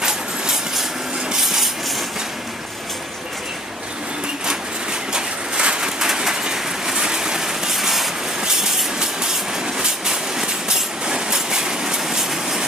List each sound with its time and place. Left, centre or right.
1.4 s wood: centre
5.1 s a sound: right
5.9 s train: centre
7.7 s vehicle: centre
9.0 s train: right